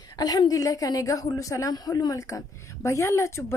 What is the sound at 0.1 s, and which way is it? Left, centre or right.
A woman's voice, left.